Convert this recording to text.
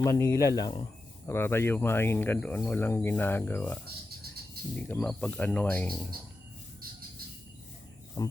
Manila lang, rarayumahin ka doon, walang ginagawa. Hindi ka mapag-unwind. Ang